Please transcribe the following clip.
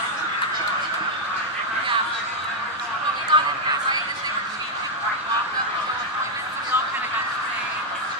Yeah. When we got in here right as they were changing from walk up to appointment, so we all kind of got to say.